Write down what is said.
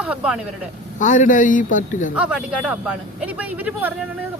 ഹബ്ബാണ് ഇവരുടെ. ആരുടെ ഈ പാർട്ടിക്കാർ? ആ പാർട്ടിക്കാരുടെ ഹബ്ബാണ്. ഇനിയിപ്പോ ഇവരിപ്പോ പറഞ്ഞിട്ടുണ്ടെങ്കിൽ.